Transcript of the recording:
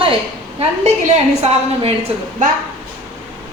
2 കിലോയാണ് ഈ സാധനം മേടിച്ചത്. ദാ.